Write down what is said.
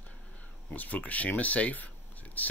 Was Fukushima safe? Is it